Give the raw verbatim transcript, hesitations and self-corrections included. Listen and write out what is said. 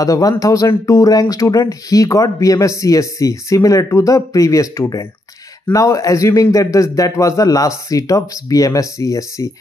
The one thousand two rank student, he got B M S C S C, similar to the previous student. Now, assuming that this, that was the last seat of B M S C S C.